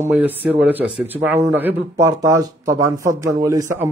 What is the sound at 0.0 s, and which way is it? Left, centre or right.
Speech, centre.